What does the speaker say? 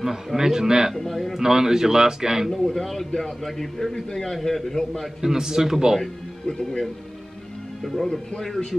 Oh, imagine that, knowing it was your last game. I know without a doubt that I gave everything I had to help my team in the Super Bowl with a win. There were other players who